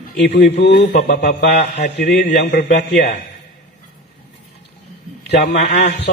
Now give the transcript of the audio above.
Ibu-ibu, bapak-bapak, hadirin yang berbahagia, jamaah.